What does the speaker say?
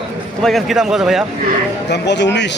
তোমার এখানে কী দাম কত ভাইয়া? দাম কত? 19।